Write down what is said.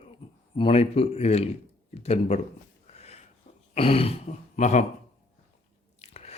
முனைப்பு இதில் தென்படும். மகம்.